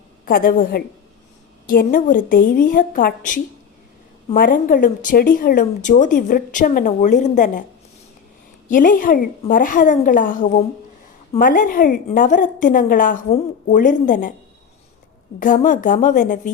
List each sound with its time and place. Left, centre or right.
0.3 s a woman's voice: left
8.7 s a woman's voice: left
15.4 s a woman's voice: left